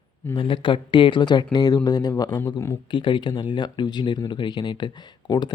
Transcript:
നല്ല കട്ടിയായിട്ടുള്ള ചട്നി ആയതുകൊണ്ട് തന്നെ നമുക്ക് മുക്കി കഴിക്കാൻ നല്ല രുചിയുണ്ടായിരുന്നു കഴിക്കാനായിട്ട്. കൂടെ.